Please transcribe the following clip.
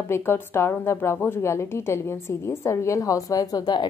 Breakout star on the Bravo reality television series The Real Housewives of the